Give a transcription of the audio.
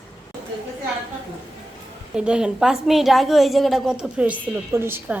এই দেখেন 5 মিনিট আগেও এই জায়গাটা কত ফ্রেশ ছিল, পরিষ্কার।